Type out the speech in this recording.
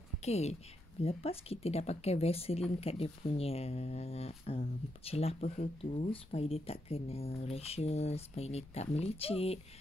Okey, lepas kita dah pakai Vaseline kat dia punya celah peha tu supaya dia tak kena rashes, supaya dia tak melecet.